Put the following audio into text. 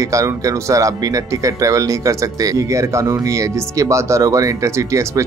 कानून के अनुसार आप बिना टिकट ट्रेवल नहीं कर सकते, ये गैर कानूनी है। जिसके बाद दारोगा ने इंटरसिटी एक्सप्रेस।